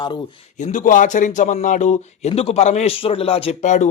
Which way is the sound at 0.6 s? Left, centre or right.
Left.